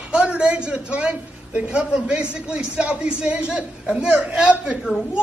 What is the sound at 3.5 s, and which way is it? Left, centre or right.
A man's voice, centre.